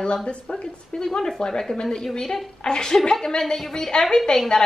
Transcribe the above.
I love this book. It's really wonderful. I recommend that you read it. I actually recommend that you read everything that